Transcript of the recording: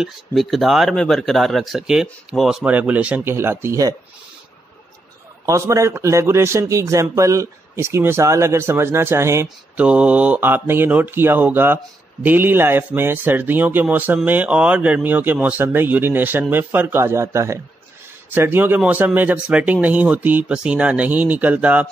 मिकदार में बरकरार रख सके, वो ऑस्मोरेगुलेशन कहलाती है। ऑस्मोरेगुलेशन की एग्जाम्पल, इसकी मिसाल अगर समझना चाहें तो आपने ये नोट किया होगा, डेली लाइफ में सर्दियों के मौसम में और गर्मियों के मौसम में यूरिनेशन में फ़र्क आ जाता है। सर्दियों के मौसम में जब स्वेटिंग नहीं होती, पसीना नहीं निकलता,